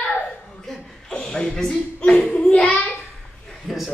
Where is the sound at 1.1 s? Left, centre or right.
Centre.